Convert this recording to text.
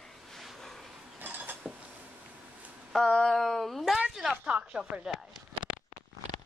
That's enough talk show for today.